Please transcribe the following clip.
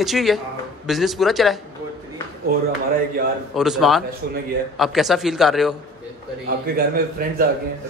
अच्छी हुई है, बिजनेस पूरा चला है। और हमारा एक यार और उस्मान, होने गया है। आप कैसा फील कर रहे हो? आपके घर में फ्रेंड्स आ गए हैं।